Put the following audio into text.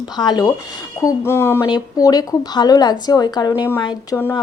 ভালো, খুব মানে পরে খুব ভালো লাগছে, ওই কারণে মায়ের জন্য।